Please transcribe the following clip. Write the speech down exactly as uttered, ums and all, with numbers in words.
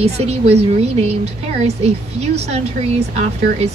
The city was renamed Paris a few centuries after its